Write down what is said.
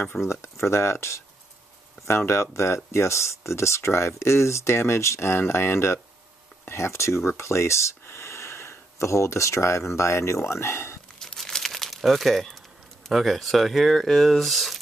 For that, found out that yes, the disk drive is damaged, and I end up have to replace the whole disk drive and buy a new one. Okay, so here is